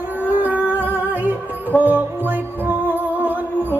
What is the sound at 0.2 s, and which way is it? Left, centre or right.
Music, right.